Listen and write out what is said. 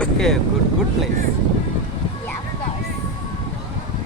Okay, good, good place. Yeah, of course.